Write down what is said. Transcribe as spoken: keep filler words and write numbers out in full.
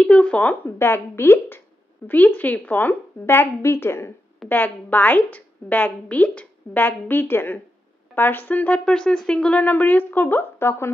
Two form backbit, V three form backbitten, backbite, backbit, backbitten. Person third person singular number use করব তখন।